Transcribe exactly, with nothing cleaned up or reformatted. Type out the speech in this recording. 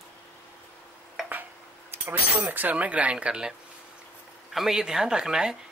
अब इसको मिक्सर में ग्राइंड कर लें। हमें ये ध्यान रखना है।